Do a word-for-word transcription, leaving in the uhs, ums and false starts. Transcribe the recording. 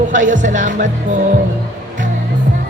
Kayo. Salamat po.